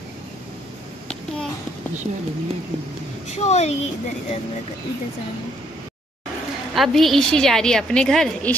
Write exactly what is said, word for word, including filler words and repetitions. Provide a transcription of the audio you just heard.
शोर इधर इधर इधर। अभी ईशी जा रही है अपने घर।